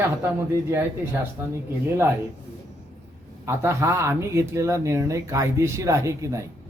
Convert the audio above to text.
हातामध्ये जे आहे ते शासनाने केलेलं आहे. आता हा आम्ही घेतलेला निर्णय कायदेशीर आहे की नाही?